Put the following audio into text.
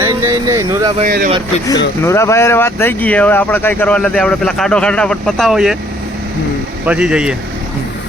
નહીં નહીં નહીં, નુરાભાઈ હારે વાતચીત કરો. નુરાભાઈ હારે વાત થઈ ગઈ, હવે આપણે કઈ કરવા નથી. આપણે પેલા ખાડો ખાડા પતાવીએ, પછી જઈએ.